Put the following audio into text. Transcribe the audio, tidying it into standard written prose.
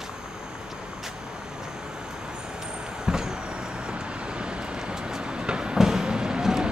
(no speech)